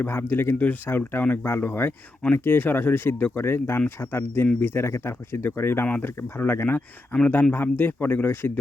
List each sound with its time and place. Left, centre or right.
0.0 s speech: left